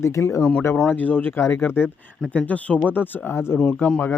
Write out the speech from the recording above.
देखील मोठ्या प्रमाणात जिजाऊचे कार्यकर्ते आहेत आणि त्यांच्यासोबतच आज डोळखांब भागात.